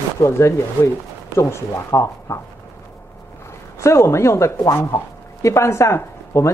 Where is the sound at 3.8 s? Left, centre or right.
Left.